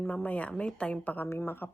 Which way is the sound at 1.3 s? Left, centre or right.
Left.